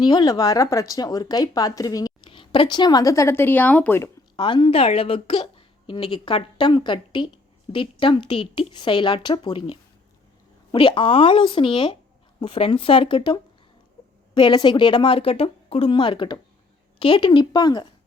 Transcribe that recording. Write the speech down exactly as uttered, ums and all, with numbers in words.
இல்லை வர பிரச்சனை ஒரு கை பார்த்துருவீங்க. பிரச்சனை வந்த தடை தெரியாமல் போயிடும். அந்த அளவுக்கு இன்றைக்கி கட்டம் கட்டி திட்டம் தீட்டி செயலாற்ற போகிறீங்க. உங்களுடைய ஆலோசனையை உங்கள் ஃப்ரெண்ட்ஸாக இருக்கட்டும், வேலை செய்யக்கூடிய இடமா இருக்கட்டும், குடும்பமாக இருக்கட்டும், கேட்டு நிற்பாங்க.